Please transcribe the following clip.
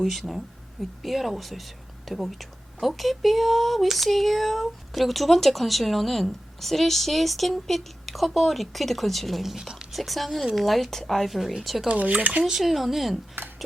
보이시나요? 여기 삐아라고 써있어요. 대박이죠? 오케이, 삐아, we see you. 그리고 두 번째 컨실러는 3CE 스킨핏 커버 리퀴드 컨실러입니다. 색상은 Light Ivory. 제가 원래 컨실러는